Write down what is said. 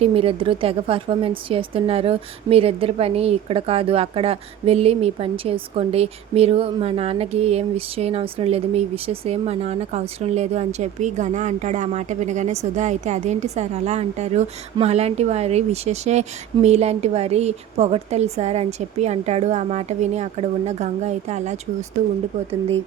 మీరిద్దరూ తెగ పర్ఫార్మెన్స్ చేస్తున్నారు. మీరిద్దరి పని ఇక్కడ కాదు, అక్కడ వెళ్ళి మీ పని చేసుకోండి. మీరు మా నాన్నకి ఏం విష్ చేయని అవసరం లేదు, మీ విషెస్ ఏం మా నాన్నకు అవసరం లేదు అని చెప్పి ఘన అంటాడు. ఆ మాట వినగానే సుధా అయితే అదేంటి సార్ అలా అంటారు, మాలాంటి వారి విషెసే మీలాంటి వారి పొగడ్తలు సార్ అని చెప్పి అంటాడు. ఆ మాట విని అక్కడ ఉన్న గంగ అయితే అలా చూస్తూ ఉండిపోతుంది.